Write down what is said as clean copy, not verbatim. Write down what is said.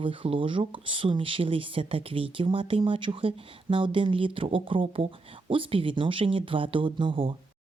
Ложок суміші листя та квітів мати й мачухи на 1 літр окропу у співвідношенні 2 до 1.